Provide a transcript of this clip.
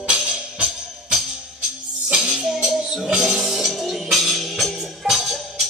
Seems obesity.